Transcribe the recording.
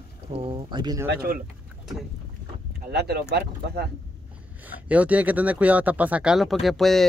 Oh, ahí viene otro. Va chulo. Sí. Al lado de los barcos pasa. Ellos tienen que tener cuidado hasta para sacarlos porque puede.